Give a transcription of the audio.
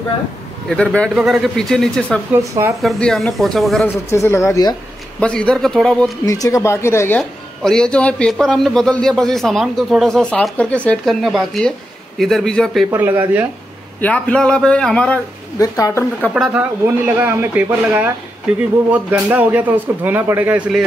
इधर बेड वगैरह के पीछे नीचे सबको साफ कर दिया हमने, पोछा वगैरह अच्छे से लगा दिया। बस इधर का थोड़ा बहुत नीचे का बाकी रह गया। और ये जो है पेपर हमने बदल दिया, बस ये सामान को थोड़ा सा साफ करके सेट करना बाकी है। इधर भी जो है पेपर लगा दिया है। यहाँ फिलहाल अब हमारा एक कार्टून का कपड़ा था वो नहीं लगाया, हमने पेपर लगाया क्योंकि वो बहुत गंदा हो गया तो उसको धोना पड़ेगा इसलिए।